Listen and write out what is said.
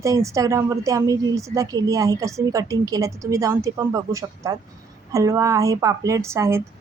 तर इंस्टाग्रामवरती आम्ही रीलसुद्धा केली आहे, कसं मी कटिंग केलं, तर तुम्ही जाऊन ते पण बघू शकतात. हलवा आहे, पापलेट्स आहेत.